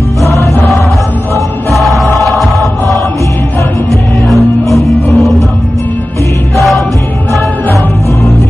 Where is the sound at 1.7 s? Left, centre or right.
Centre.